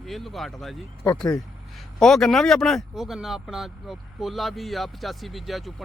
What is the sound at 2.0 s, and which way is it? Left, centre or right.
Speech, centre.